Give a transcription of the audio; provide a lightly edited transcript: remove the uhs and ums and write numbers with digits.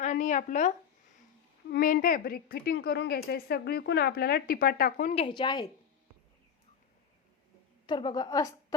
आणि आपलं main fabric fitting करून घ्यायचं आहे. सगळीकडून आपल्याला टिपा टाकून घ्यायच्या आहेत. तर बघा, अस्तर.